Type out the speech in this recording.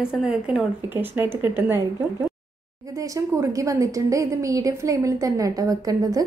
നിങ്ങൾക്ക് നോട്ടിഫിക്കേഷനായിട്ട് കിട്ടുന്നതായിരിക്കും. ഏകദേശം കുറുകി വന്നിട്ടുണ്ട്. ഇത് മീഡിയം ഫ്ലെയിമിൽ തന്നെ കേട്ടോ വെക്കേണ്ടത്.